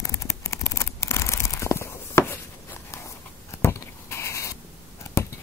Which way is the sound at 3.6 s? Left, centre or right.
Left.